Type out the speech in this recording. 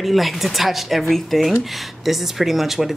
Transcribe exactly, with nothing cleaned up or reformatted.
Like detached everything. This is pretty much what it's